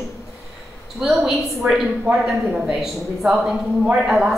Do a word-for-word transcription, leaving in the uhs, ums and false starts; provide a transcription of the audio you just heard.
Twill weaves were important innovation, resulting in more elastic.